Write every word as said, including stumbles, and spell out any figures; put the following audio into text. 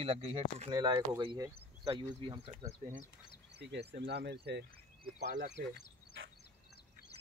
लग गई है, टूटने लायक हो गई है, इसका यूज़ भी हम कर सकते हैं, ठीक है। शिमला मिर्च है, ये पालक है।